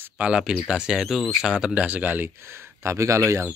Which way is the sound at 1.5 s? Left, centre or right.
Centre.